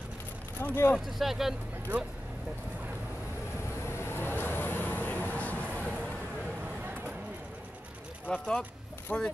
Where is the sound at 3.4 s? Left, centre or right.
Left.